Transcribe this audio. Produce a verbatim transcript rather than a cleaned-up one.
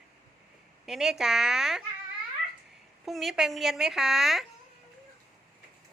เนเน่จ๋า พรุ่งนี้ไปโรงเรียนไหมคะ?